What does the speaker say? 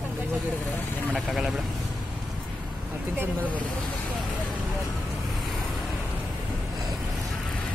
ಇವಾಗ ಹಿಡಿದ್ರೆ ಏನು ಮಾಡೋಕ್ಕಾಗಲ್ಲ ಬಿಡು. 10 ನಿಮಿಷದ ಮೇಲೆ ಬರುತ್ತೆ.